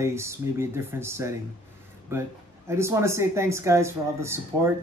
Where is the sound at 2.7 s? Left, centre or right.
Centre.